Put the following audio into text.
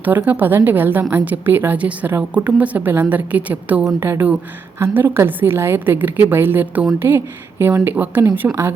త్వరగా పదండి వెళ్దాం అని చెప్పి రాజేశ్వరరావు కుటుంబ సభ్యులందరికీ చెప్తూ ఉంటాడు. అందరూ కలిసి లాయర్ దగ్గరికి బయలుదేరుతూ ఉంటే, ఏమండి ఒక్క నిమిషం.